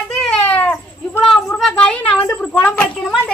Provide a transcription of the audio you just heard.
வந்து இவ்வளோ முருங்கைக்காய் நான் வந்து இப்படி குழம்பு வைக்கணுமா? இந்த